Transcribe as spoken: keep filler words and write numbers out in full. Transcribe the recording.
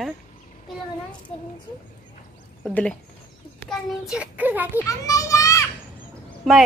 వద్దులే. ఇక్కడ నుంచి.